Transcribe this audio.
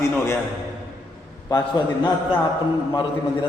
दिन हो गया, पाचवा दिन ना. आता आपण मारुती मंदिरात.